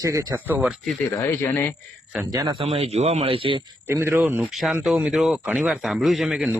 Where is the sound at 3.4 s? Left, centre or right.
Right.